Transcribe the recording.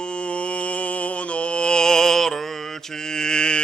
너를.